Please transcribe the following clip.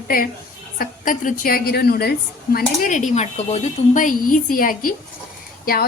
ಸಖತ್ ರುಚಿಯಾಗಿರೋ ನೂಡಲ್ಸ್ ಮನೇಲೇ ರೆಡಿ ಮಾಡ್ಕೋಬೋದು, ತುಂಬ ಈಸಿಯಾಗಿ. ಯಾವ.